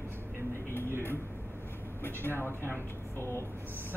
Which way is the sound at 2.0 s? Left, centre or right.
Left.